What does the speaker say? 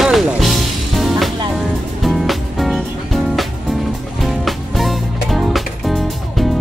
Tanglad. Tanglad.